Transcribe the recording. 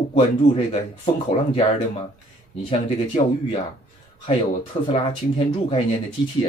关注这个风口浪尖的吗？你像这个教育呀，还有特斯拉擎天柱概念的机器人。